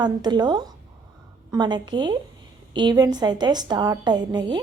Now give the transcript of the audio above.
మంత్లో మనకి ఈవెంట్స్ అయితే స్టార్ట్ అయినాయి.